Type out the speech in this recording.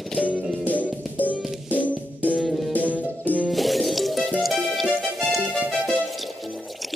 (no speech)